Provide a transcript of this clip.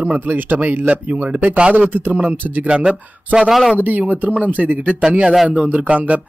திருமணத்துல இஷ்டமே இல்லை. இவங்க ரெண்டு பேர் காதலித்து திருமணம் செஞ்சுக்கிறாங்க. ஸோ அதனால வந்துட்டு இவங்க திருமணம் செய்துக்கிட்டு தனியாக தான் இருந்து வந்திருக்காங்க.